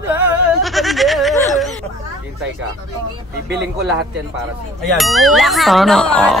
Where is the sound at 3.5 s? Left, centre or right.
Right.